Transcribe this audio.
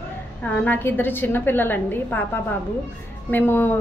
నాకు ఇద్దరు చిన్నపిల్లలండి, పాప బాబు. మేము